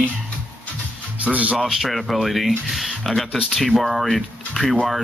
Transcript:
So this is all straight up LED. I got this T-bar already pre-wired.